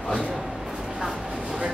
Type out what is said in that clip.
아니야.